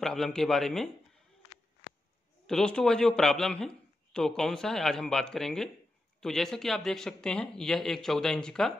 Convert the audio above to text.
Problem के बारे में। तो दोस्तों वह जो प्रॉब्लम है तो कौन सा है आज हम बात करेंगे। तो जैसे कि आप देख सकते हैं यह एक 14 इंच का